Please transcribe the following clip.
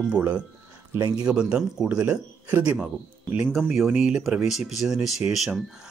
ലൈംഗിക ബന്ധം കൂടുതൽ ഹൃദ്യമാകും. ലിംഗം യോനിയിൽ പ്രവേശിപ്പിച്ചതിന് ശേഷം